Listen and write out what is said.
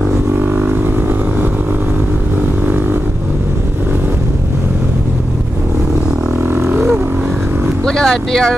Look at that Dio.